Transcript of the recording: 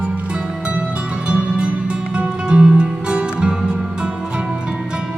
(no speech)